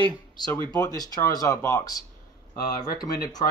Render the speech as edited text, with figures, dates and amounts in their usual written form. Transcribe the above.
So we bought this Charizard box. Recommended price.